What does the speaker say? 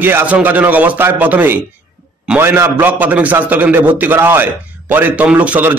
আশঙ্কাজনক অবস্থায় প্রথমে ময়না ব্লক প্রাথমিক স্বাস্থ্য কেন্দ্রে ভর্তি করা হয়, পরে তমলুক সদর।